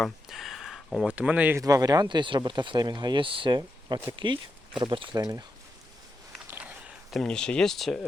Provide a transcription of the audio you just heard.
От, у мене є два варіанти є Роберта Флемінга. Є отакий Роберт Флемінг. Темніший. Є.